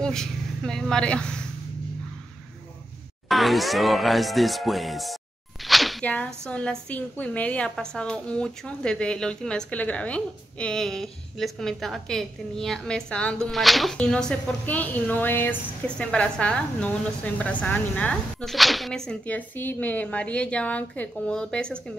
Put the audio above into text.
Uy, me mareo. 3 horas después. Ya son las 5:30, ha pasado mucho desde la última vez que le grabé. Les comentaba que me estaba dando un mareo y no sé por qué, y no es que esté embarazada, no, no estoy embarazada ni nada. No sé por qué me sentí así, me mareé, ya van que como 2 veces que me